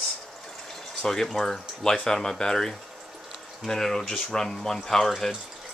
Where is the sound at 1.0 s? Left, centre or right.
Centre.